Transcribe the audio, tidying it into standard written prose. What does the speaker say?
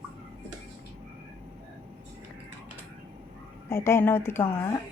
லைட்டாக எண்ணெய் ஊற்றிக்கோங்க.